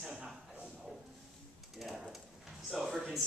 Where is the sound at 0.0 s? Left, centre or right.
Right.